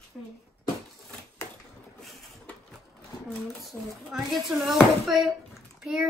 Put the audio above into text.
So I get some elbow here.